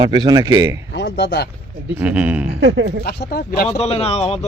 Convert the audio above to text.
আমার পেছনে কে? আমার দাদা। হুম। আমার দলে না, আমার।